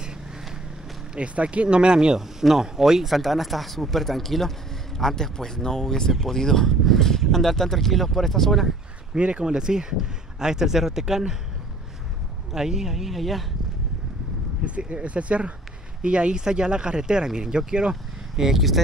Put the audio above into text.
Está aquí, no me da miedo. No, hoy Santa Ana está súper tranquilo. Antes pues no hubiese podido andar tan tranquilo por esta zona. Mire, como les decía, ahí está el Cerro Tecana. Ahí, ahí, allá. Ese es el cerro. Y ahí está ya la carretera. Miren, yo quiero que ustedes